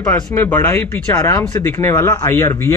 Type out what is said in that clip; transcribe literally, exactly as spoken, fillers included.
पास में बड़ा ही पीछे आराम से दिखने वाला I R V.